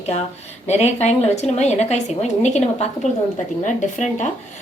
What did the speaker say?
நிறைய காய்களை வச்சு நம்ம எண்ணெய்க்காய் செய்வோம். இன்றைக்கி நம்ம பார்க்க போகிறது வந்து பார்த்திங்கன்னா டிஃப்ரெண்ட்டாக.